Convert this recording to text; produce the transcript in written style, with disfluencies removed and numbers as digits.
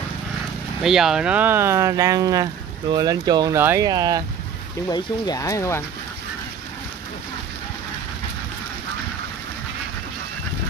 Bây giờ nó đang lùa lên chuồng để chuẩn bị xuống gã nha các bạn.